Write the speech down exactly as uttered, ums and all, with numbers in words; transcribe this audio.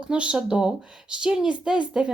Shadow, щільність десь.